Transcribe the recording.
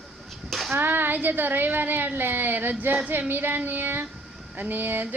હા, આજે તો રવિવારે એટલે રજા છે મીરાની. અને.